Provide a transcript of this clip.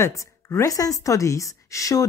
But recent studies show